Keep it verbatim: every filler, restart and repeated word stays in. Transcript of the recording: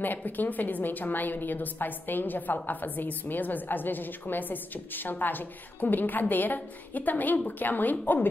Né? Porque infelizmente a maioria dos pais tende a, fa- a fazer isso mesmo. Às, às vezes a gente começa esse tipo de chantagem com brincadeira e também porque a mãe obriga.